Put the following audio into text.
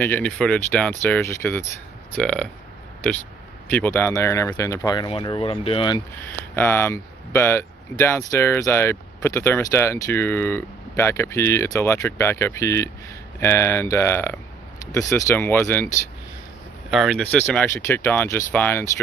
Can't get any footage downstairs just because there's people down there and everything. They're probably gonna wonder what I'm doing. But downstairs I put the thermostat into backup heat. It's electric backup heat, and the system wasn't, I mean, the system actually kicked on just fine and